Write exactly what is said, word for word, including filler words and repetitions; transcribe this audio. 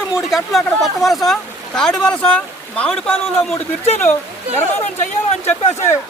మూడు గంటలు అక్కడ కొత్త వలస, తాడి వలస, మామిడిపాలెంలో మూడు బ్రిడ్జిలు నిర్మాణం చేయాలని చెప్పేసి.